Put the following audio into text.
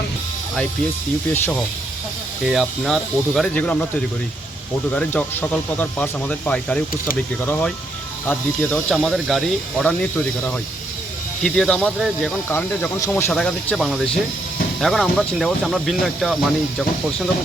IPS, UPS সহ এই আপনার অটো গাড়ি যেগুলো আমরা তৈরি করি, অটো গাড়ির সকল প্রকার পার্টস আমাদের পাইকারি ও খুচরা বিক্রি করা হয়। আর দ্বিতীয়ত হচ্ছে আমাদের গাড়ি অর্ডার নিয়ে তৈরি করা হয়। তৃতীয়ত আমাদের যখন কারেন্টের যখন সমস্যা দেখা দিচ্ছে বাংলাদেশে, এখন আমরা চিন্তা করছি আমরা ভিন্ন একটা মানে যখন পজিশন যখন।